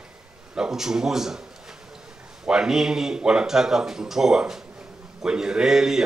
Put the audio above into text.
Na kuchunguza kwa nini wanataka kututoa kwenye reli.